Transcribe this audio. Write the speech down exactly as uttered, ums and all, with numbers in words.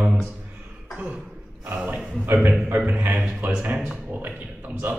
Uh, like open, open hand, closed hand, or like, you know, thumbs up.